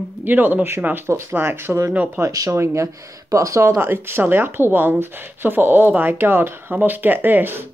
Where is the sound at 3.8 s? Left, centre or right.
Right.